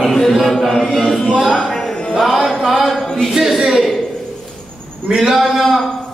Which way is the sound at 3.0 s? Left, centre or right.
Centre.